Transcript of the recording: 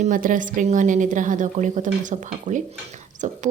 ನಿಮ್ಮ ಹತ್ರ spring onion ಇದ್ದರೆ ಅದು ಹಾಕ್ಕೊಳ್ಳಿ, ಕೊತ್ತಂಬರಿ ಸೊಪ್ಪು ಹಾಕ್ಕೊಳ್ಳಿ. ಸೊಪ್ಪು.